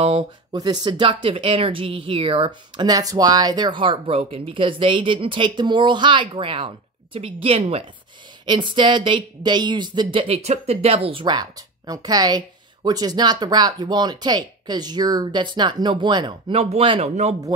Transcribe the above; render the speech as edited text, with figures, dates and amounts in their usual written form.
With this seductive energy here, and that's why they're heartbroken, because they didn't take the moral high ground to begin with. Instead, they took the devil's route, okay? Which is not the route you want to take, because that's not no bueno, no bueno, no bueno.